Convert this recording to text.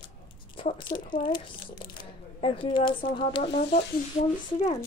Toxic waste. If you guys somehow don't know that, once again.